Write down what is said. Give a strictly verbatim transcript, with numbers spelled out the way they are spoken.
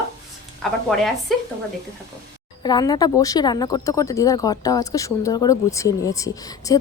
আবার পরে আসছি, তোমরা দেখতে থাকো। রান্নাটা বসিয়ে রান্না করতে করতে দিদার ঘরটাও আজকে সুন্দর করে গুছিয়ে নিয়েছি। যেহেতু।